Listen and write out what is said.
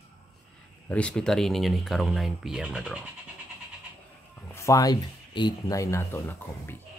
Respetarin ninyo ni karong 9 PM na draw. Ang 5, 8, 9 nato na kombi.